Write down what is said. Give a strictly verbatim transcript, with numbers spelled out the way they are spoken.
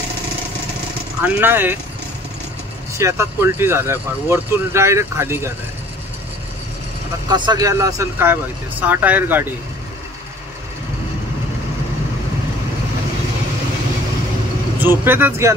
अण्णा आहे, शेतात पलटी झालाय फार, वरतून डायरेक्ट खाली गेलाय. आता कसा गेला असेल काय माहिती. सहा टायर गाडी, झोपेतच गेला.